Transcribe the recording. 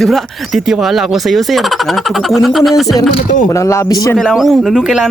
Di ba? Titiwala ako sa'yo, sir. Ha? Kukunin ko na yan, sir. Kunin mo na to. Walang labis yan. Hindi mo kailangan, Oo. hindi mo kailangan.